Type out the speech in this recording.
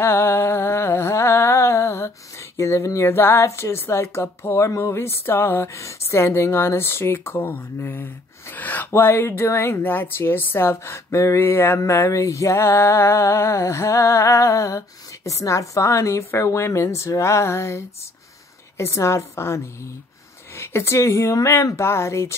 You're living your life just like a poor movie star, standing on a street corner. Why are you doing that to yourself, Maria, Maria? It's not funny for women's rights. It's not funny. It's your human body.